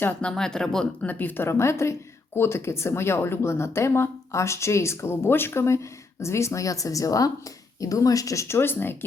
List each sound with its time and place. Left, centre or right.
0.2 s speech: centre
1.0 s speech: left
1.5 s a woman's voice: left
8.5 s a woman's voice: left